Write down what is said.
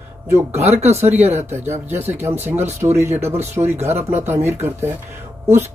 जो घर का सरिया रहता है, जब जैसे कि हम सिंगल स्टोरी या डबल स्टोरी घर अपना तामीर करते हैं, उस।